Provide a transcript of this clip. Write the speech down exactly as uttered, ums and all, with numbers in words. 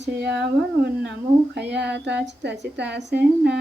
ชยาวรุณโมขยาตาชิตาชิตาเสนา